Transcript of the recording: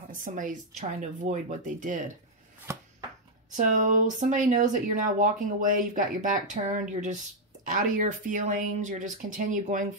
Somebody's trying to avoid what they did. So somebody knows that you're now walking away. You've got your back turned. You're just out of your feelings. You're just continue going.